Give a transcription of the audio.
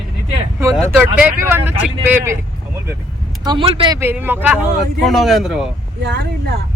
ಒಂದು ದೊಡ್ಡ ಬೇಬಿ, ಒಂದು ಚಿಕ್ಕ baby. Amul baby. Amul baby ನಿಮ್ಮ ಮಕ್ಕ. ಹತ್ಕೊಂಡು ಹೋಗ ಅಂದ್ರು. ಯಾರು ಇಲ್ಲ.